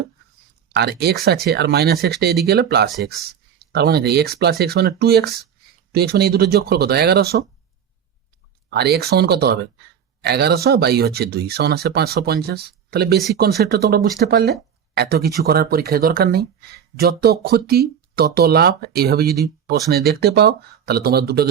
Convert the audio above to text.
আর x আছে, আর minus extra এদিকে এলে প্লাস এক্স, তার মানে x plus x মানে two x, two x মানে এই দুটো যোগফল কত? 1100। আর এক্স সমান কত হবে? 1100 বাই হচ্ছে 2 সমান আছে 550। তাহলে বেসিক কনসেপ্টটা তোমরা বুঝতে পারলে, এত কিছু করার পরীক্ষায় দরকার নেই। যত ক্ষতি তত লাভ, এইভাবে যদি প্রশ্নে দেখতে পাও তাহলে তোমরা দুটো।